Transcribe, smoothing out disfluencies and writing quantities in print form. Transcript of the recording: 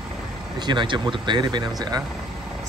Thì khi nào anh chị mua thực tế thì bên em sẽ